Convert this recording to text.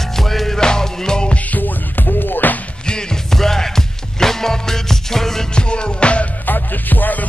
Played out, no short is bored, getting fat. Then my bitch turned into a rat. I could try to.